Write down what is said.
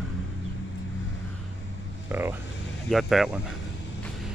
So, got that one.